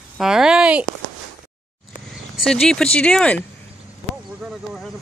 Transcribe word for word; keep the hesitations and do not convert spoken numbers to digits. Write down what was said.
All right. So Jeep, what you doing? Well, we're gonna go ahead and